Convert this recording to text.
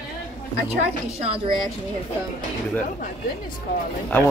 I tried to get Sean's reaction when he had a phone. Look at that. Oh my goodness, Carly.